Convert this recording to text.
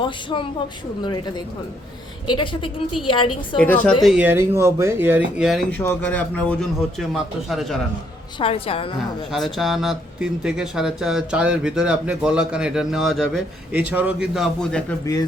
অসম্ভব সুন্দর এটা দেখুন। এটার সাথে কিন্তু ইয়াররিংসও এটার সাথে ইয়ারিং হবে। ইয়ারিং সহকারে আপনার ওজন হচ্ছে মাত্র 4.5 আনা। 4.5 আনা হবে। 4.5 আনা, 3 থেকে 4.5-এর ভিতরে আপনি গলা কানে এটা নেওয়া যাবে। এছাড়াও কিন্তু আপু একটা বিয়ে।